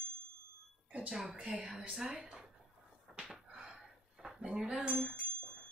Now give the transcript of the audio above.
Good job. Okay, other side. Then you're done.